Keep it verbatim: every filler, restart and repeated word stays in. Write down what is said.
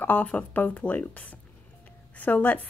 Off of both loops. So let's